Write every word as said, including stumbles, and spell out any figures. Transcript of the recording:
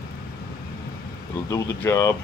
It'll do the job.